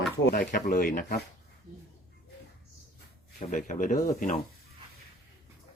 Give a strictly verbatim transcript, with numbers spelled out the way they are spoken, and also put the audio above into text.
โชคได้แคปเลยนะครับ แคปเลยแคปเลยเด้อพี่น้อง